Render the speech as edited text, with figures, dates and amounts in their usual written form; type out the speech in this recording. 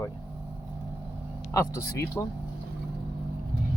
Автосвітло.